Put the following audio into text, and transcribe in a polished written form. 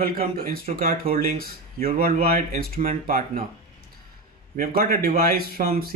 Welcome to Instrukart Holdings, your worldwide instrument partner. We have got a device from